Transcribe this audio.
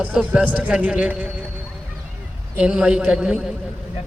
سب توں best candidate in my academy.